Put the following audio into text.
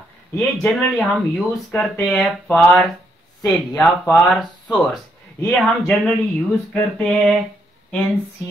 ये जनरली हम यूज करते हैं फॉर सेल या फॉर सोर्स। ये हम जनरली यूज करते हैं इन।